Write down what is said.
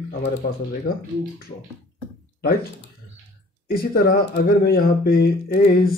हमारे पास हो जाएगा ट्रू, राइट। इसी तरह अगर मैं यहाँ पे ए